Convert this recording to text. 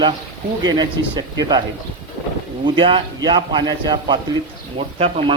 पूर येण्याची शक्यता आहे. उद्या या पाण्याच्या पातळीत मोठ्या प्रमाणात.